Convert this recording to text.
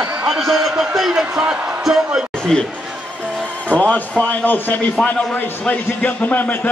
Aber zo op nog delen gaat. Jongen. Hier. Last final, semi-final race, ladies and gentlemen. Met